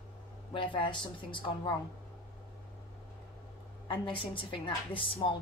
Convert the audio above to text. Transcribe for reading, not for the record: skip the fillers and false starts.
whenever something's gone wrong. And they seem to think that this small